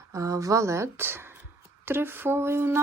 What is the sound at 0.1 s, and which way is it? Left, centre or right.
Speech, right.